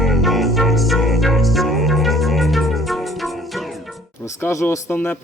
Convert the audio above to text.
Розкажу основне.